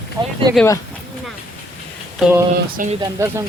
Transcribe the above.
આવી રીતે કે વાર? તો સંવિધાન દર્શન.